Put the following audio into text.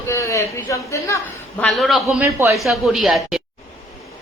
কৃষকদের না ভালো রকমের পয়সা কড়ি আছে।